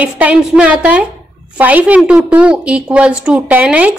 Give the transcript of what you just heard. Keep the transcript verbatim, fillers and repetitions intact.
Five times में आता है, five into two equals to ten x.